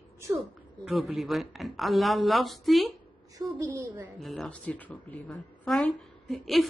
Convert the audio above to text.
True believer. And Allah loves the true believer. Allah loves the true believer. Fine. If